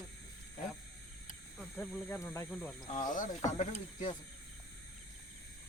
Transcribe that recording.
മറ്റേ പുള്ളിക്കാരൻ ഉണ്ടാക്കിക്കൊണ്ട് വന്നു. ആ, അതാണ് കണ്ടിട്ട് വ്യത്യാസം.